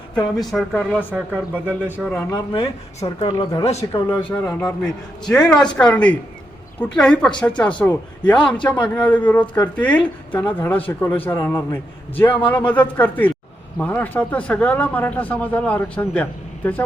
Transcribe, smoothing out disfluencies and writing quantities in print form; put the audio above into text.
तर आम्ही सरकारला सरकार बदलल्याशिवाय राहणार नाही, सरकारला धडा शिकवल्याशिवाय राहणार नाही. जे राजकारणी कुठल्याही पक्षाचे असो, या आमच्या मागण्याला विरोध करतील त्यांना धडा शिकवल्याशिवाय राहणार नाही. जे आम्हाला मदत करतील, महाराष्ट्रात सगळ्याला मराठा समाजाला आरक्षण द्या. त्याच्या.